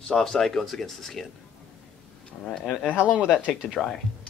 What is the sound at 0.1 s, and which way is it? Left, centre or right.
Speech, centre.